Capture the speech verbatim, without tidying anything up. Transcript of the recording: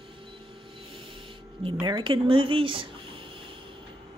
The American movies.